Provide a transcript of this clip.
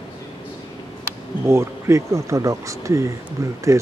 โบสถ์กรีกออร์โธดอกซ์ที่เมืองเท